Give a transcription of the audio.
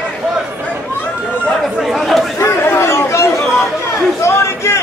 Go again.